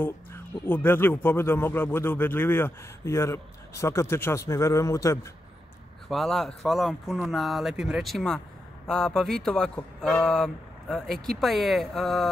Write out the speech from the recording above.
Ubedljivu pobedu, mogla bude ubedljivija, jer svaka te čast, mi verujemo u tebe. Hvala, hvala vam puno na lepim rečima. Pa vidite ovako, ekipa je